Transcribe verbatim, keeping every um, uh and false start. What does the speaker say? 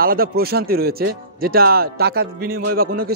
আলাদা প্রশান্তি রয়েছে, যেটা টাকার বিনিময়ে বা কোনো কিছু।